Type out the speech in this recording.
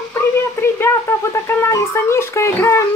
Привет, ребята! Вы на канале Сонишка, играем.